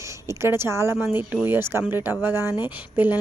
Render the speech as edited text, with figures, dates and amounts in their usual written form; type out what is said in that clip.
ఇక్కడ చాలామంది 2 years complete అవ్వగానే పిల్లల్ని.